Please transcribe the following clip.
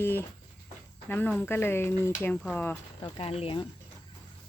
น้ำนมก็เลยมีเพียงพอต่อการเลี้ยง